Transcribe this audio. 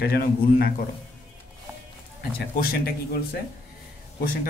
এটা যেন ভুল না করো। আচ্ছা, কোশ্চেনটা কি বলছে? কোশ্চেনটা।